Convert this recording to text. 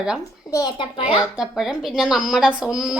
ഏത്തപ്പഴം, പിന്നെ നമ്മുടെ സ്വന്തം.